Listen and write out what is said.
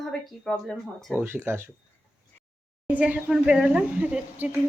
হবে কি প্রবলেম হচ্ছে। কৌশিক আসুক। এই যে এখন বেরোলাম। টিফিন।